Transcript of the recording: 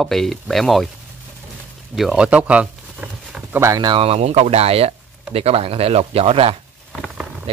Bị bẻ mồi, vừa ổ tốt hơn. Các bạn nào mà muốn câu đài á thì các bạn có thể lột vỏ ra. Để.